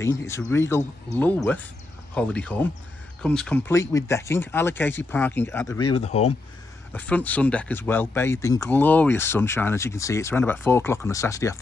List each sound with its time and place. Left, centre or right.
0.0 s speech: centre
5.9 s speech: centre
6.9 s speech: centre